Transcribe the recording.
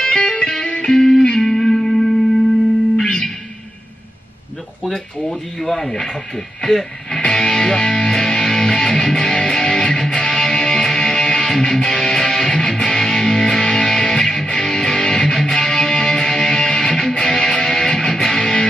じゃあここで OD1 をかけて、いや。